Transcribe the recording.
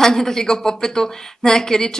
Takiego popytu, na jakie liczy.